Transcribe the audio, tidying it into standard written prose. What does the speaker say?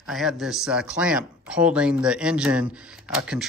I had this clamp holding the engine control.